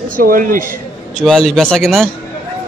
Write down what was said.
44। 44। বেচা কিনা?